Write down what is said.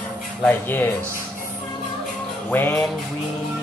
Like yes. When we